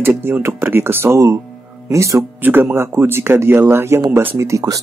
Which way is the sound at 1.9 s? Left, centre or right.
Right.